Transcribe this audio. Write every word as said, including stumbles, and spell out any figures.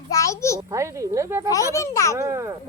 જાયજી. થઈ રહી ને બેટા? થઈ રહી ને દાદી. હા.